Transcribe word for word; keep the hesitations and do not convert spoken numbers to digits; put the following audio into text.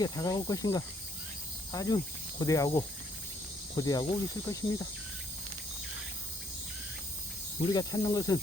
다가올 것인가 아주 고대하고 고대하고 있을 것입니다. 우리가 찾는 것은.